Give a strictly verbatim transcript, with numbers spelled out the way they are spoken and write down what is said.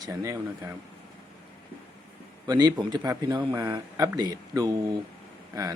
Channel นะครับ วันนี้ผมจะพาพี่น้องมาอัปเดตดู